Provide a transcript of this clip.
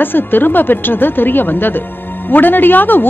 அரசு திரும்ப பெற்றது தெரிய வந்தது. உடனடியாக.